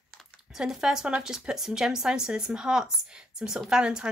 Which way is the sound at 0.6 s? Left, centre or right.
Centre.